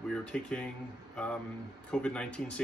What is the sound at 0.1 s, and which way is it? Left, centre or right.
Speech, centre.